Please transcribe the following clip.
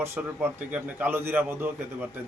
বছরের পর থেকে আপনি কালো জিরা মধুও খেতে পারতেন।